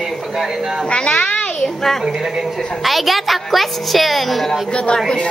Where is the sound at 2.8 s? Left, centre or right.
Centre.